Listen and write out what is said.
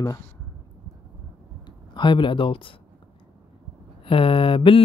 هاي بال adult.